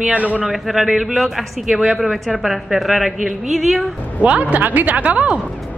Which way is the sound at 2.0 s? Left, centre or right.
Centre.